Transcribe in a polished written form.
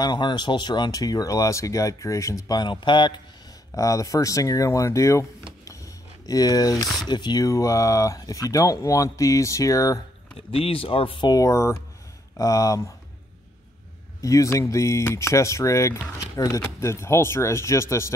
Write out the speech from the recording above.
Bino harness holster onto your Alaska Guide Creations Binopack. The first thing you're going to want to do is if you don't want these here, these are for using the chest rig or the holster as just a